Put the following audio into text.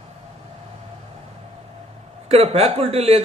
ఇక్కడ ఫ్యాకల్టీ లేదు.